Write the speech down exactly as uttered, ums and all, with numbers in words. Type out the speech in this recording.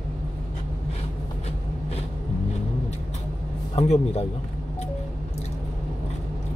음, 판교입니다, 이거.